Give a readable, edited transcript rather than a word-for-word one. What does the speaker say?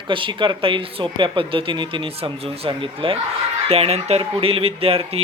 कशी करता येईल सोप्या पद्धतीने तिने समजून सांगितलं आहे. त्यानंतर पुढील विद्यार्थी.